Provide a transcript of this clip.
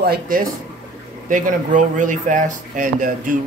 Like this, they're gonna grow really fast and do